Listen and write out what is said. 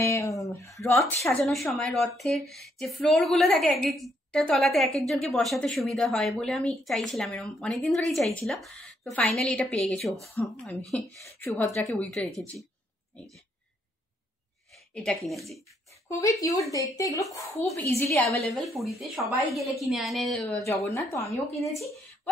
রথ সাজানোর সময় রথের যে ফ্লোরগুলো থাকে এক একটা তলাতে এক একজনকে বসাতে সুবিধা হয় বলে আমি চাইছিলাম, এরকম অনেকদিন ধরেই চাইছিলাম। তো ফাইনালি এটা পেয়ে গেছি। আমি সুভদ্রাকে উল্টে রেখেছি, এই যে এটা কিনেছি। খুবই কিউট দেখতে, এগুলো খুব ইজিলি অ্যাভেলেবেল পুরীতে, সবাই গেলে কিনে আনে জগন্নাথ, তো আমিও কিনেছি।